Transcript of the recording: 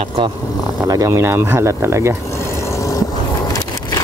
Ako, talagang minamalat talaga.